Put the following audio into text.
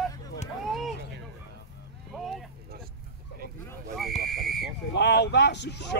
Wow, that's a shot.